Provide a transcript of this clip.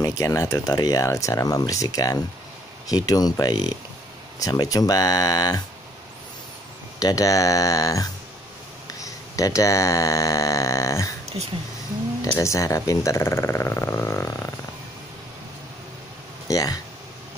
Demikianlah tutorial cara membersihkan hidung bayi. Sampai jumpa. Dadah. Dadah. Dadah Zahra pinter. Ya.